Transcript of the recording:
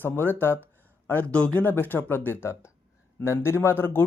समोर येतात आणि दोघींना बेस्ट ऑफ लक देतात. नंदिनी मात्र गुड.